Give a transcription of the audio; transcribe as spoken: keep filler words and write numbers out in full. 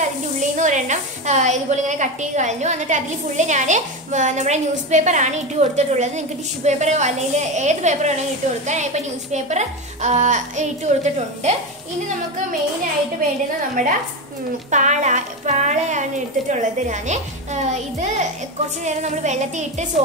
അതിന്റെ ഉള്ളിൽ നിന്ന് ഒരെണ്ണം ഇതുപോലെ ഇങ്ങനെ കട്ട് ചെയ്ത് കളഞ്ഞു. എന്നിട്ട് അതിൽ ഫുള്ള് ഞാൻ നമ്മുടെ ന്യൂസ് പേപ്പറാണ് ഇട്ട് കൊടുത്തിട്ടുള്ളത്. നിങ്ങൾക്ക് ടിഷ്യൂ പേപ്പറോ അല്ലെങ്കിൽ ഏത് പേപ്പർ വേണമെങ്കിലും ഇട്ട് കൊടുക്കാം. ഞാൻ ഇപ്പോൾ ന്യൂസ് പേപ്പർ ഇട്ട് കൊടുത്തിട്ടുണ്ട്. ഇനി നമുക്ക് മെയിനായിട്ട് വേണ്ടുന്ന നമ്മുടെ പാള പാളയാണ് എടുത്തിട്ടുള്ളത് ഞാൻ. ഇത് കുറച്ച് നേരം നമ്മൾ വെള്ളത്തിൽ ഇട്ട്.